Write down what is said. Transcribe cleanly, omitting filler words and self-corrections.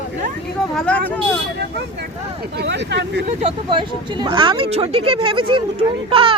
কি গো, ভালো আছো? আমি ছোটিকে ভেবেছি টুম্পা।